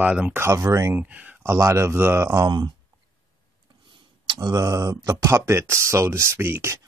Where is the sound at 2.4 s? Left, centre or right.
Right.